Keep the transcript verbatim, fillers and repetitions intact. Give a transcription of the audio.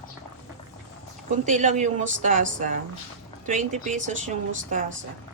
Kunti lang yung mustasa. twenty pesos yung mustasa.